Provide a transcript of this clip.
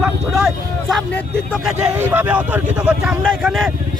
নয়, সব নেতৃত্বকে যে এইভাবে অতর্কিত করছে, আমরা এখানে।